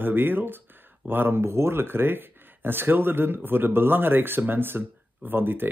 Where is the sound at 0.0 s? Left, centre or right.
Right.